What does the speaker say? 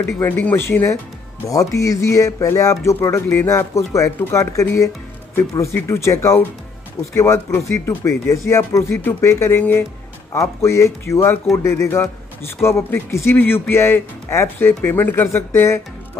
Vending machine है, बहुत ही easy है। पहले आप जो प्रोडक्ट लेना है आपको उसको add to cart करिए, फिर proceed to checkout, उसके बाद प्रोसीड टू पे। जैसे ही आप प्रोसीड टू पे करेंगे आपको ये QR code दे देगा, जिसको आप अपने किसी भी UPI app से पेमेंट कर सकते हैं।